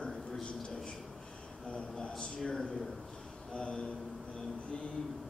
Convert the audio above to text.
Presentation last year here. And he